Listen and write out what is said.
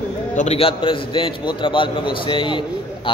Muito obrigado, presidente. Bom trabalho para você aí.